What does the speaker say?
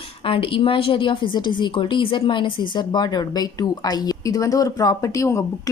And imaginary of z is equal to z minus z bar divided by 2i. இது வந்து ஒரு property உங்கள் புக்கில்.